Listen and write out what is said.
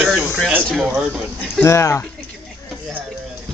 And some more hardwood. Yeah. Yeah, right.